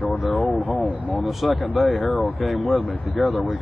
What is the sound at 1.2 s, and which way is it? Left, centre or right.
Speech, centre.